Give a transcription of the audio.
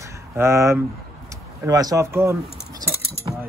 Anyway, so I've gone.